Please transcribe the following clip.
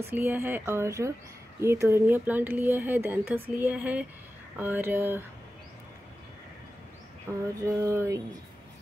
लिया है और ये तोरनिया प्लांट लिया है, दैंथस लिया है और।